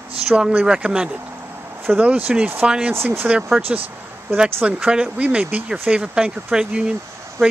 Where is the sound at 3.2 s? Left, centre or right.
Right.